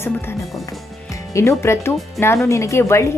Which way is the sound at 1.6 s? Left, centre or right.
Left.